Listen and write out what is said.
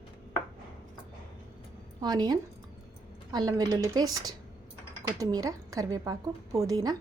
Onion, అల్లం వెల్లుల్లి paste, కొత్తిమీర, కరివేపాకు, పుదీనా.